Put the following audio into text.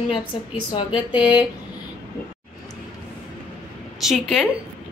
में आप सबकी स्वागत है। चिकन।